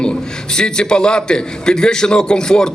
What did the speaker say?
Всі ці палати підвищеного комфорту.